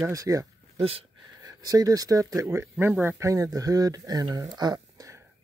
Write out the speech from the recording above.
Guys, yeah, this, see this stuff that, remember I painted the hood, and I